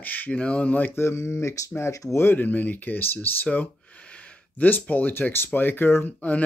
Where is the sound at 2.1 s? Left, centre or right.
Left.